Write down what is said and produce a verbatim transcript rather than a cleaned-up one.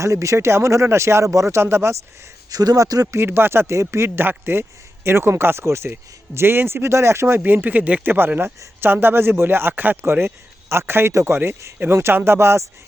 তাহলে বিষয়টা এমন হলো না সে আরও বড় চাঁদাবাজ? শুধুমাত্র পিঠ বাঁচাতে, পিঠ ঢাকতে এরকম কাজ করছে। যেই এনসিপি দল একসময় বিএনপিকে দেখতে পারে না, চাঁদাবাজি বলে আখ্যাত করে, আখ্যায়িত করে এবং চাঁদাবাজ।